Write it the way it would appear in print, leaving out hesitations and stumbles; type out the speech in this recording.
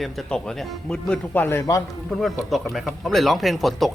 ตรียมจะตกแล้วเนี่ย มืดๆทุกวันเลยบ้านเพื่อนๆฝนตกกันไหมครับออมเล็ตร้องเพลงฝนตก